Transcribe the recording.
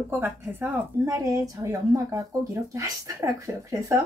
것 같아서 옛날에 저희 엄마가 꼭 이렇게 하시더라고요. 그래서.